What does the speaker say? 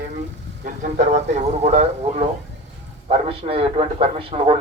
ఏమి గెలిచిన తర్వాత ఎవరు కూడా ఊర్లో పర్మిషన్, ఎటువంటి పర్మిషన్లు కూడా.